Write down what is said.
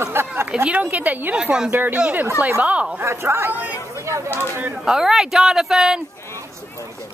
If you don't get that uniform dirty, you didn't play ball. That's right. All right, Donovan.